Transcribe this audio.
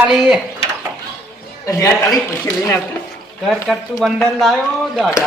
ખાલી. અલ્યા, તારી પૈસા લઈને આવતા. કર કર, તું બંડલ લાયો 10,000.